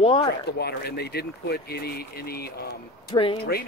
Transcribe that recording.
Water. Trap the water, and they didn't put any drainage.